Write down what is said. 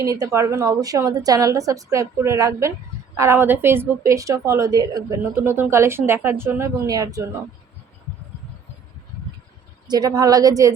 নিতে পারবেন। অবশ্যই আমাদের চ্যানেলটা সাবস্ক্রাইব করে রাখবেন আর আমাদের ফেসবুক পেজটাও ফলো দিয়ে রাখবেন নতুন নতুন কালেকশন দেখার জন্য এবং নেওয়ার জন্য। যেটা ভালো লাগে যে।